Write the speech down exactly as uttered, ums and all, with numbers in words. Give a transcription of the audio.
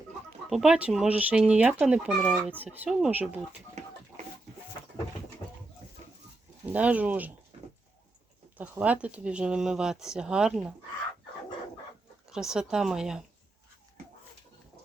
Побачимо, може, ще й ніяка не понравиться. Все може бути. Да, Жужа? Та хватить тобі вже вимиватися, гарно. Красота моя.